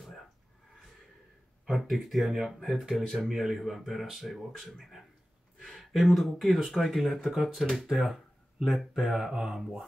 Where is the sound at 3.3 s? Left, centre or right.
Centre.